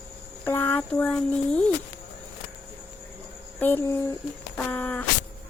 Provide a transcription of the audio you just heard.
ปลาตัวนี้ เป็นปลา